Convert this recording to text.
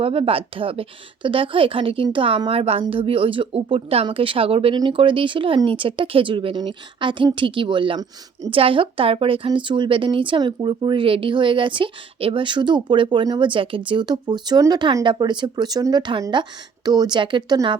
বাঁধতে হবে। তো দেখো এখানে কিন্তু আমার বান্ধবী ওই যে উপরটা আমাকে সাগর বেনুনি করে দিয়েছিল আর নিচেরটা খেজুর বেনুনি, I think ঠিকই বললাম। যাই হোক, তারপর এখানে চুল বেঁধে নিয়েছি, আমি পুরোপুরি রেডি হয়ে গেছি। এবার শুধু উপরে পরে নেবো জ্যাকেট, যেহেতু প্রচণ্ড ঠান্ডা পড়েছে, প্রচণ্ড ঠান্ডা, তো জ্যাকেট তো না।